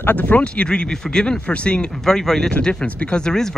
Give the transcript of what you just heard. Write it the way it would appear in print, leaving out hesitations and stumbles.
At the front, you'd really be forgiven for seeing very, very little difference because there is